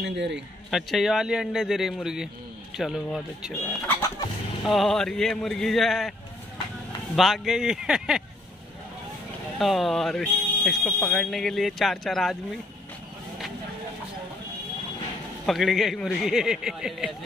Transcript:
नहीं दे रही। अच्छा, ये वाली अंडे दे रही मुर्गी। चलो बहुत अच्छी बात। और ये मुर्गी जो है भाग गई है और इसको पकड़ने के लिए चार चार आदमी। पकड़ी गई मुर्गी।